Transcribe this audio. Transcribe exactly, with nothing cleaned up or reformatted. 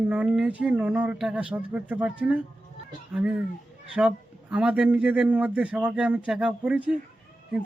Loan নিয়েছি, লোনের টাকা শোধ করতে পারছি না। আমি সব আমাদের নিজেদের মধ্যে সবাইকে আমি চেক আপ করেছি। কিন্তু।